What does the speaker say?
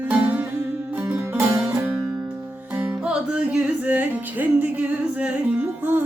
Adı güzel, kendi güzel.